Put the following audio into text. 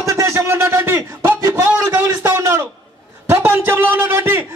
భారతదేశంలో ఉన్నటువంటి ప్రతి పౌరుడు గమనిస్తా ఉన్నాడు. ప్రపంచంలో ఉన్నటువంటి